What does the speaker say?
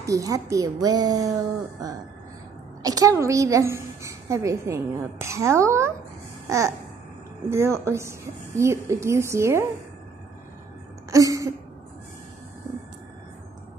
Happy, happy, well, I can't read everything. Pella? You here?